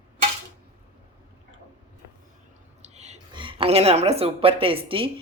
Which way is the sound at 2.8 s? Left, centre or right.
Right.